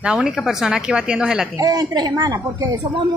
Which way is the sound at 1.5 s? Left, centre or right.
Right.